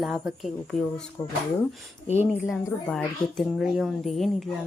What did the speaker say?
ಲಾಭಕ್ಕೆ ಉಪಯೋಗಿಸ್ಕೋಬೋದು. ಏನಿಲ್ಲ ಅಂದರೂ ಬಾಡಿಗೆ ತಿಂಗಳಿಗೆ ಒಂದು ಏನಿಲ್ಲ.